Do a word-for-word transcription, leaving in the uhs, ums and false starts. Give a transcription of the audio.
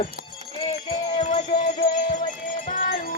जय देव जय देव जय Balu.